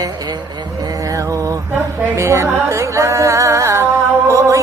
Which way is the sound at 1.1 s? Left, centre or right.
Right.